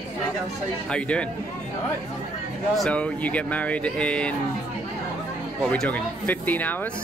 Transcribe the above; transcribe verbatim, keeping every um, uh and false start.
How you doing? So you get married in, what are we talking, fifteen hours?